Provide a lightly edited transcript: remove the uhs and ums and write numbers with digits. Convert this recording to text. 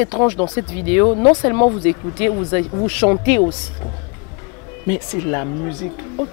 Étrange dans cette vidéo, non seulement vous écoutez, vous chantez aussi. Mais c'est la musique.